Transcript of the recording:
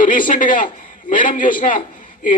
రీసెంట్గా మేడం చేసిన ఈ